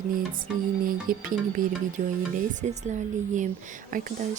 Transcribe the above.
Yine yepyeni bir video ile sizlerleyim. Arkadaşlar.